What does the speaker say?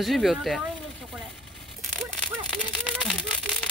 50秒って。長いんですよ、これ。これ、見始めました。